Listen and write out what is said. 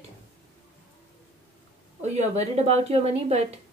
Or you are worried about your money, but